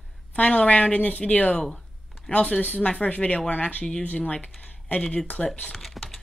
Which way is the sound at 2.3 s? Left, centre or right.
Left.